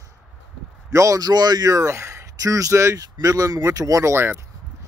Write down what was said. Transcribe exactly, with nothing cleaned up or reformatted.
Y'all enjoy your Tuesday Midland Winter Wonderland.